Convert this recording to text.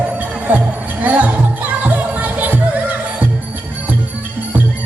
ไงล่ะ ทำไมเป็น